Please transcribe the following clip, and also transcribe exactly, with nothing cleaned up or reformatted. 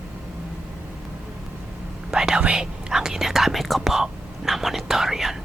By the way, ang ginagamit ko po na monitor yon.